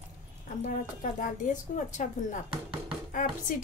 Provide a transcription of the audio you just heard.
अम्बाड़ा चोखा डाल दिए, इसको अच्छा भुनना। आप सीटी।